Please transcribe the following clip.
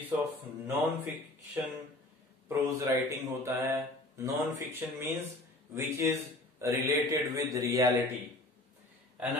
Of non fiction prose writing होता है। Non fiction means which is related with reality. And